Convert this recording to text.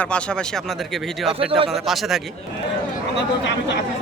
পাশাপাশি আপনাদেরকে video update আপনাদের পাশে থাকি।